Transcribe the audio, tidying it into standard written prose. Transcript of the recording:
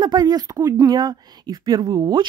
На повестку дня и в первую очередь.